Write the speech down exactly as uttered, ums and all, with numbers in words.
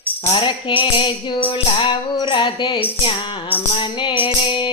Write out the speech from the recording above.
હરખે ઝુલાવું રાધે શ્યામને રે.